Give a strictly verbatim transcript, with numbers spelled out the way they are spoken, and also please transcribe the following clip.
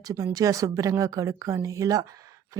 మంచిగా శుభ్రంగా కడుక్కొని ఇలా.